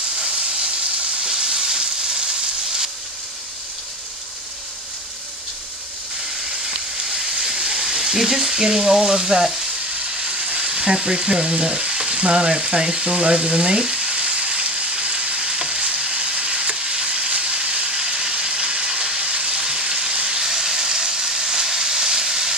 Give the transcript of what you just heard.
You're just getting all of that paprika and the tomato paste all over the meat.